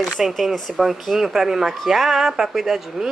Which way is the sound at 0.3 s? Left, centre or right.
Centre.